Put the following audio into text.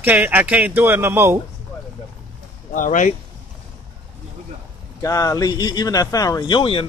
I can't do it no more. All right. Golly, even that family reunion.